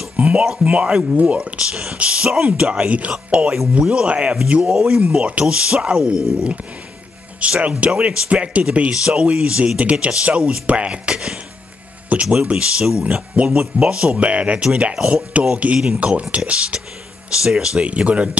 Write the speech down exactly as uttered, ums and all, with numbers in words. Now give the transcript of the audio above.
Mark my words, someday I will have your immortal soul. So don't expect it to be so easy to get your souls back, which will be soon, well, with Muscle Man entering that hot dog eating contest. Seriously, you're gonna